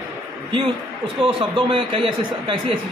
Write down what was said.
कि उसको शब्दों में कई ऐसी ऐसी।